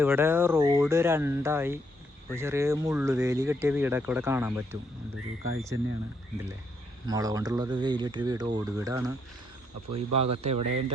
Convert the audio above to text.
ഇവിടെ റോഡ് രണ്ടായി. ഇപ്പോൾ ചെറിയ മുള്ളുവേലി കെട്ടിയ വീടൊക്കെ ഇവിടെ കാണാൻ പറ്റും. അതൊരു കാഴ്ച തന്നെയാണ്. ഉണ്ടല്ലേ, മുള കൊണ്ടുള്ളൊരു വേലി കെട്ടിയ വീട്, ഓട് വീടാണ്. അപ്പോൾ ഈ ഭാഗത്ത് എവിടെ?